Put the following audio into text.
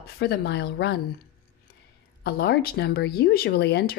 For the mile run. A large number usually enter.